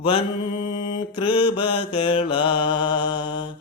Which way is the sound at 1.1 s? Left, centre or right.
Centre.